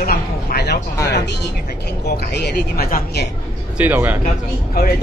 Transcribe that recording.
林同埋有同小林啲演員係傾過偈嘅，呢點係真嘅。知道嘅。咁啲佢哋。